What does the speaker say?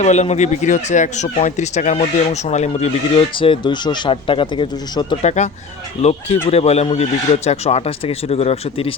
Broiler মুরগি বিক্রি হচ্ছে 135 টাকার মধ্যে এবং সোনালী মুরগি বিক্রি হচ্ছে 260 টাকা থেকে 270 টাকা। লক্ষ্মীপুরে ব্রয়লার মুরগি বিক্রি হচ্ছে 128 থেকে শুরু করে 130।